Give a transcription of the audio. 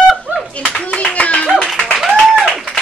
Including.